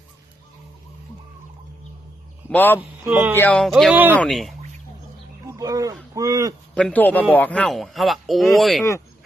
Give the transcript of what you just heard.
บ่เกี่ยว เกี่ยวกับเฮานี่ เพิ่นโทรมาบอกเฮา เฮาว่า โอ้ย